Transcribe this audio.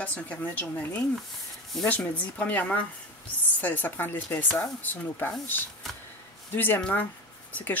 Fasse un carnet de journaling. Et là, je me dis, premièrement, ça prend de l'épaisseur sur nos pages. Deuxièmement, c'est quelque